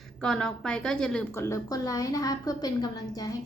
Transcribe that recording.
ก่อนออกไปก็อย่าลืมกด love กดไลค์นะคะ เพื่อเป็นกำลังใจให้